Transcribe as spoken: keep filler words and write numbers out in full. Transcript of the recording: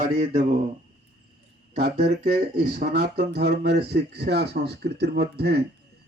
বাড়িয়ে দেব, তাদেরকে এই সনাতন ধর্মের শিক্ষা সংস্কৃতির মধ্যে।